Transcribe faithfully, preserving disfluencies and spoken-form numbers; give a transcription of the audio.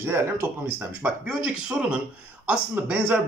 Değerlerin toplamı istenmiş. Bak bir önceki sorunun aslında benzer